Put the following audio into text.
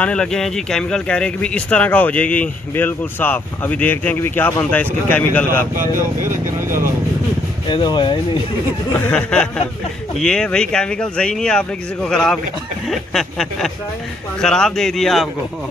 आने लगे हैं जी केमिकल, कह रहे हैं कि भी इस तरह का हो जाएगी बिल्कुल साफ। अभी देखते हैं कि भी क्या बनता है इसके केमिकल का। ये तो होया ही नहीं। ये भाई केमिकल सही नहीं है, आपने किसी को खराब दे दिया आपको।